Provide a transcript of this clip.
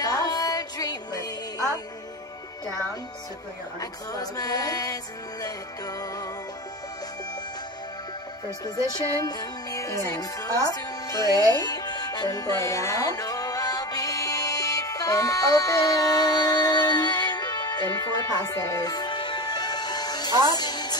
Lift up, down, circle your arms. I close my eyes and let go. First position, and up, break, then go around, and open, then four passes. Up.